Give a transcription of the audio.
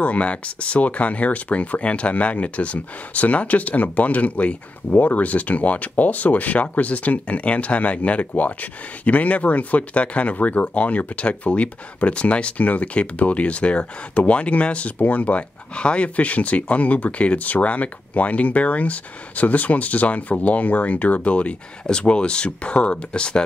Max silicon hairspring for anti-magnetism. So not just an abundantly water-resistant watch, also a shock-resistant and anti-magnetic watch. You may never inflict that kind of rigor on your Patek Philippe, but it's nice to know the capability is there. The winding mass is borne by high-efficiency, unlubricated ceramic winding bearings, so this one's designed for long-wearing durability as well as superb aesthetics.